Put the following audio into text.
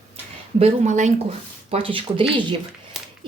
Беру маленьку пачечку дріжджів.